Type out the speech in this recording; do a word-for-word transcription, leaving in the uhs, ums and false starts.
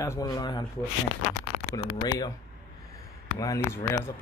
Guys want to learn how to put actually put a rail, line these rails up.